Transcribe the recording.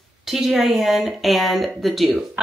TGIN, and The Dew.